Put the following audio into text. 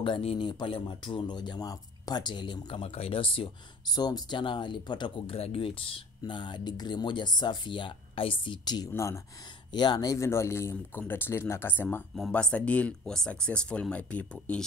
Nini pale Matundo, jamaa pate elimu kama kawaida, sio? So msichana alipata kugraduate na degree moja safi ya ICT, unaona? Yeah, na hivi ndo alimcongratulate na akasema, "Mombasa deal was successful, my people." In.